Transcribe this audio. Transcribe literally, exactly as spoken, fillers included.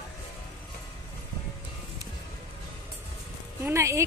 मुन्ना एक।